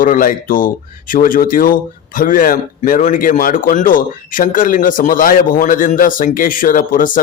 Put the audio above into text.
ತೋರಲಾಯಿತು. ಶಿವಜ್ಯೋತಿಯು ಭವ್ಯ ಮೆರವಣಿಗೆ ಮಾಡಿಕೊಂಡು ಶಂಕರಲಿಂಗ ಸಮುದಾಯ ಭವನದಿಂದ ಸಂಕೇಶ್ವರ.